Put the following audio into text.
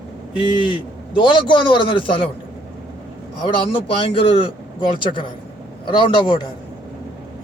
ഈ ദോളക്കുവ എന്ന് പറയുന്നൊരു സ്ഥലമുണ്ട്. അവിടെ അന്ന് ഭയങ്കര ഒരു ഗോൾച്ചക്കറായിരുന്നു, റൗണ്ട് അബൌട്ടായിരുന്നു.